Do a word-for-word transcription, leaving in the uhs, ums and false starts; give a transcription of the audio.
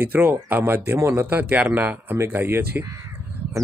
મિત્રો, આ માધ્યમો નહોતા ત્યારના અમે ગાઈએ છીએ.